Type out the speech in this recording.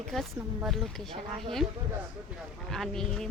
एकच number location आहे आणि.